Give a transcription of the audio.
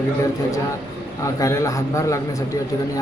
विद्यार्थ्याच्या कार्याला हातभार लागण्यासाठी या ठिकाणी.